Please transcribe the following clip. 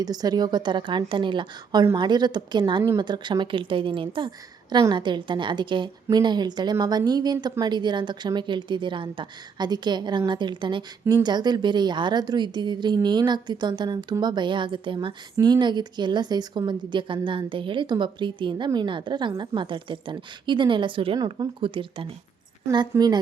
ಇದು ಸರಿ ಹೋಗೋ ಥರ ಕಾಣ್ತಾನೆ ಇಲ್ಲ. ಅವಳು ಮಾಡಿರೋ ತಪ್ಪಿಗೆ ನಾನು ನಿಮ್ಮ ಹತ್ರ ಕ್ಷಮೆ ಕೇಳ್ತಾ ಇದ್ದೀನಿ ಅಂತ ರಂಗನಾಥ್ ಹೇಳ್ತಾನೆ. ಅದಕ್ಕೆ ಮೀನಾ ಹೇಳ್ತಾಳೆ, ಮಾವ ನೀವೇನು ತಪ್ಪು ಮಾಡಿದ್ದೀರಾ ಅಂತ ಕ್ಷಮೆ ಕೇಳ್ತಿದ್ದೀರಾ ಅಂತ. ಅದಕ್ಕೆ ರಂಗನಾಥ್ ಹೇಳ್ತಾನೆ, ನಿನ್ನ ಜಾಗದಲ್ಲಿ ಬೇರೆ ಯಾರಾದರೂ ಇದ್ದಿದ್ದಿದ್ರೆ ಇನ್ನೇನಾಗ್ತಿತ್ತು ಅಂತ ನಂಗೆ ತುಂಬ ಭಯ ಆಗುತ್ತೆ ಅಮ್ಮ, ನೀನಾಗಿದ್ದಕ್ಕೆ ಎಲ್ಲ ಸಹಿಸ್ಕೊಂಬಂದಿದ್ಯಾ ಕಂದ ಅಂತ ಹೇಳಿ ತುಂಬ ಪ್ರೀತಿಯಿಂದ ಮೀನಾ ಹತ್ರ ರಂಗನಾಥ್ ಮಾತಾಡ್ತಿರ್ತಾನೆ. ಇದನ್ನೆಲ್ಲ ಸೂರ್ಯ ನೋಡ್ಕೊಂಡು ಕೂತಿರ್ತಾನೆ. ರಂಗನಾಥ್ ಮೀನಾ.